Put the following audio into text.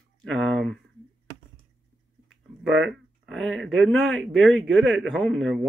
But they're not very good at home. They're